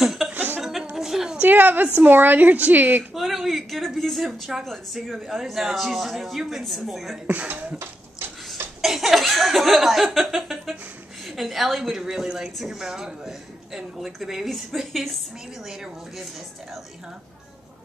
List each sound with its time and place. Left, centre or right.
0.0 s chuckle: centre
0.3 s chuckle: right
0.6 s chuckle: centre
0.9 s a sound: centre
1.4 s a woman's voice: right
3.0 s chuckle: centre
7.2 s a woman's voice: right
8.8 s chuckle: centre
12.0 s a woman's voice: centre
13.7 s chuckle: centre
15.6 s a woman's voice: centre